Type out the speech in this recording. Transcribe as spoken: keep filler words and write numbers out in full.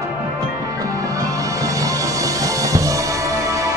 (no speech)